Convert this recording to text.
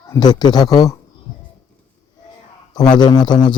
দেখতে থাকো, তোমাদের মতামত।